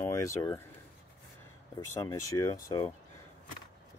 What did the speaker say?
Noise or there was some issue. So.